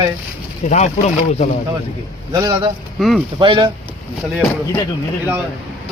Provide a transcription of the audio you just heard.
ते धाव पुढं बघू, चला. चला, ठीक आहे. झालं दादा? तर पाहिलं, चला या पुढं. इथे ठेवून, इथे हे लावा.